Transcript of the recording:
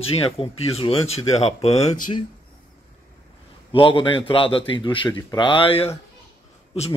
Com piso antiderrapante. Logo na entrada tem ducha de praia. Os